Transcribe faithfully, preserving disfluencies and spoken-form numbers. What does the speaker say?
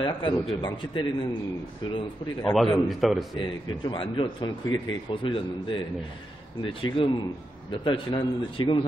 그렇죠. 약간 그 망치 때리는 그런 소리가 약간 아, 맞아요. 있다 그랬어요. 예, 그게 좀 안 좋아. 저는 그게 되게 거슬렸는데 네. 근데 지금 몇 달 지났는데 지금.